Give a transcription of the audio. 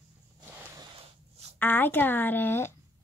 I got it.